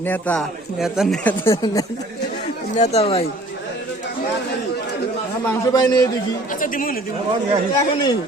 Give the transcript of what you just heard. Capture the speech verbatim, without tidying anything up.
নেতা নেতা নেতা নেতা, নেতা ভাই। মাংস পাইনি এদিকে এখনই।